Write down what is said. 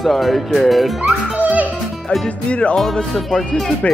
Sorry, Karen. I just needed all of us to participate.